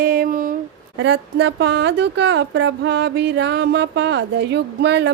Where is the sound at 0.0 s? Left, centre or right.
Right.